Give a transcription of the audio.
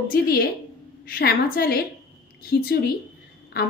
সবজি দিয়ে শ্যামা চালের খিচুড়ি।